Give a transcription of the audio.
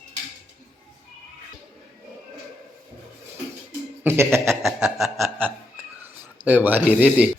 लय भारी रे ते.